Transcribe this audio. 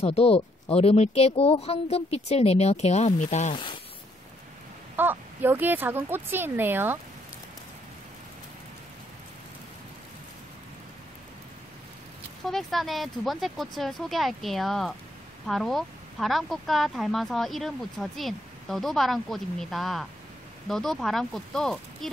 저도 얼음을 깨고 황금빛을 내며 개화합니다. 여기에 작은 꽃이 있네요. 소백산의 두 번째 꽃을 소개할게요. 바로 바람꽃과 닮아서 이름 붙여진 너도 바람꽃입니다. 너도 바람꽃도 이름